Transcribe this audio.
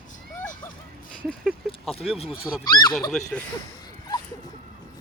Hatırlıyor musunuz çorap videomuzu arkadaşlar?